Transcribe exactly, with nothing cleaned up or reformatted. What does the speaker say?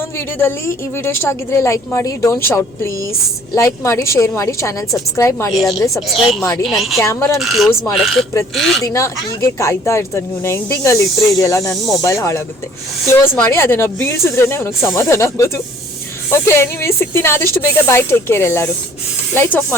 ಒಂದು ವಿಡಿಯೋದಲ್ಲಿ. ಈ ವಿಡಿಯೋ ಇಷ್ಟ ಆಗಿದ್ರೆ ಲೈಕ್ ಮಾಡಿ, don't shout please. Like ಮಾಡಿ, ಶೇರ್ ಮಾಡಿ, ಚಾನಲ್ ಸಬ್ಸ್ಕ್ರೈಬ್ ಮಾಡಿ ಅಂದರೆ ಸಬ್ಸ್ಕ್ರೈಬ್ ಮಾಡಿ. ನನ್ನ ಕ್ಯಾಮರಾನ ಕ್ಲೋಸ್ ಮಾಡೋಕ್ಕೆ ಪ್ರತಿದಿನ ಹೀಗೆ ಕಾಯ್ತಾ ಇರ್ತಾನೆ. ನೀವು ಎಂಡಿಂಗಲ್ಲಿ ಇಟ್ಟರೆ ಇದೆಯಲ್ಲ, ನನ್ನ ಮೊಬೈಲ್ ಹಾಳಾಗುತ್ತೆ. ಕ್ಲೋಸ್ ಮಾಡಿ ಅದನ್ನು ಬೀಳ್ಸಿದ್ರೇ ಅವನಿಗೆ ಸಮಾಧಾನ ಆಗೋದು. ಓಕೆ, ಎನಿವೇ, ಸಿಗ್ತೀನಿ ಆದಷ್ಟು ಬೇಗ. ಬಾಯ್, ಟೇಕ್ ಕೇರ್ ಎಲ್ಲರೂ. ಲೈಟ್ಸ್ ಆಫ್ ಮಾಡಿ.